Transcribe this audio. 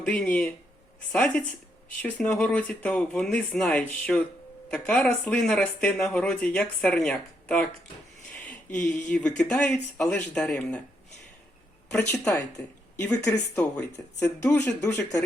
Родині садять щось на городі, то вони знають, що така рослина росте на городі, як сорняк. Так. І її викидають, але ж даремно. Прочитайте і використовуйте. Це дуже-дуже корисно.